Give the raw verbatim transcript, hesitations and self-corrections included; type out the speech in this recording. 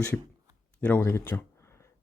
구십이라고 되겠죠.